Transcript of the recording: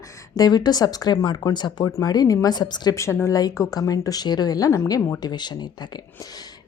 ದಯವಿಟ್ಟು ಸಬ್ಸ್ಕ್ರೈಬ್ ಮಾಡ್ಕೊಂಡು ಸಪೋರ್ಟ್ ಮಾಡಿ. ನಿಮ್ಮ subscription, like, comment, share ಎಲ್ಲ ನಮಗೆ ಮೋಟಿವೇಶನ್ ಇದ್ದಾಗೆ.